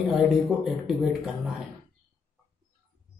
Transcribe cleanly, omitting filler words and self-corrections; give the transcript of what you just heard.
ID को activate करना है।